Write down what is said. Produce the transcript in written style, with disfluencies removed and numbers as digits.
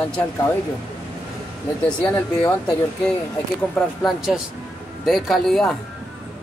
Plancha del cabello. Les decía en el video anterior que hay que comprar planchas de calidad.